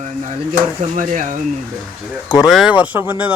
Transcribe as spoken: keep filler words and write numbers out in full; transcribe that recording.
നാലഞ്ച് വർഷം വരെ ആകുന്നുണ്ട്. കുറേ വർഷം മുന്നേ.